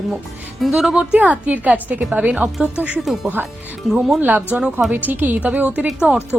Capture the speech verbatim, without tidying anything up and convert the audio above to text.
মুখ। দূরবর্তী আত্মীয়ের কাছ থেকে পাবেন অপ্রত্যাশিত উপহার। ভ্রমণ লাভজনক হবে ঠিকই, তবে অতিরিক্ত অর্থ।